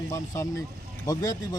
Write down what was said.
માનસાનની ભવ્યાતિ.